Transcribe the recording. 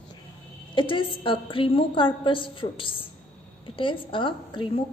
It is a cremocarpous fruits. It is a